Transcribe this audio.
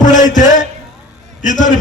ఎప్పుడైతే ఇద్దరు.